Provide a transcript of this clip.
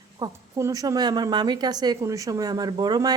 কোনো সময় আমার মামির কাছে, কোনো সময় আমার বড় মায়ের।